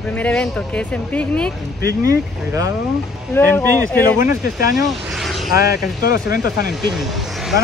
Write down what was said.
Primer evento que es en Picnic. En Picnic, cuidado. Luego, en Picnic, es que lo bueno es que este año casi todos los eventos están en Picnic. Van